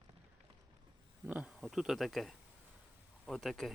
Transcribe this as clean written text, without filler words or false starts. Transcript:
Ну, отут отаке. Отаке.